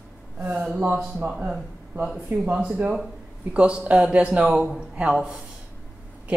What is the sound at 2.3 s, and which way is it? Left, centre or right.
Speech, right.